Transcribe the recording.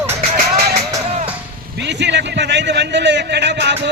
బీసీలకు 15 వందలు ఎక్కడా బాబు?